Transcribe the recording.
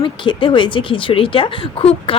খেতে হয়েছে খিচুড়িটা খুব।